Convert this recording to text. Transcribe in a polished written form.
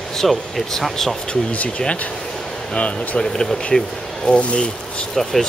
So it's hats off to EasyJet. Looks like a bit of a queue. All me stuff is.